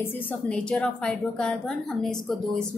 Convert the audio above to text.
Basis of nature of hydrocarbon हमने इसको दो इसमें।